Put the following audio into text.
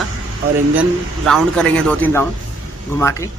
और engine round करेंगे 2-3 round घुमा के।